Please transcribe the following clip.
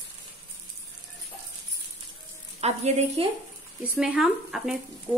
अब ये देखिए, इसमें हम अपने